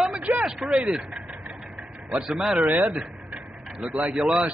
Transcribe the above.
I'm exasperated. What's the matter, Ed? Look like you lost